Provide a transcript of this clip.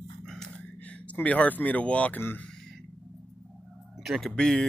It's gonna be hard for me to walk and drink a beer.